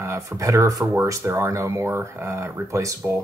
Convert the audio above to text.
For better or for worse, there are no more replaceable.